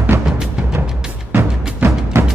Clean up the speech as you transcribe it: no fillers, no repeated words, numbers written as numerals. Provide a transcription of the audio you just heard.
(no speech)